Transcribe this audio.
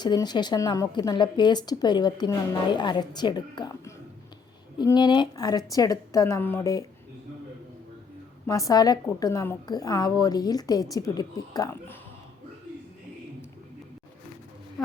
അതിന് ശേഷം നമുക്ക് നല്ല പേസ്റ്റ് പരുവത്തിൽ നന്നായി അരച്ചെടുക്കാം. ഇങ്ങനെ അരച്ചെടുത്ത നമ്മുടെ മസാലക്കൂട്ട് നമുക്ക് ആവോലിയിൽ തേച്ച് പിടിപ്പിക്കാം.